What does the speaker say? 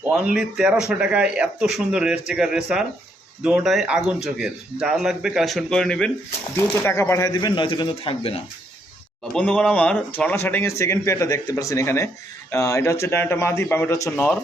Only 1300 টাকায় এত সুন্দর red checker racer, দুটোটাই আগুন চোখের। যার লাগবে কালেকশন করে নেবেন, দ্রুত টাকা পাঠিয়ে দিবেন, নয়তো কিন্তু থাকবে না। বন্ধুগণ আমার, ঝর্ণা শার্টিংয়ের সেকেন্ড পেয়ারটা দেখতে পাচ্ছেন এখানে। এটা হচ্ছে ডানাটা মাদি, বামেটা হচ্ছে নর।